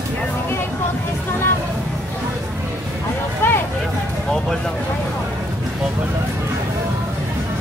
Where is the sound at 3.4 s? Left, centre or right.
Left.